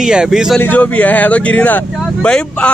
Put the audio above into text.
है, 20 वाली जो भी है तो गिरी ना भाई।